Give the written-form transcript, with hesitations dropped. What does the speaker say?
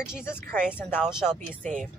Jesus Christ, and thou shalt be saved.